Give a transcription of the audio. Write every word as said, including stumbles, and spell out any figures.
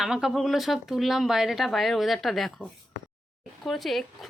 জামা কাপড়গুলো সব তুললাম বাইরেটা, বাইরের ওয়েদারটা দেখো করেছে এক্ষুনি।